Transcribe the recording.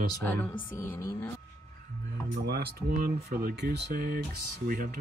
This one. I don't see any, no. And then the last one for the goose eggs, we have to